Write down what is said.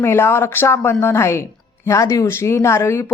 मेला रक्षाबंधन आहे. ह्या दिवशी नारळी.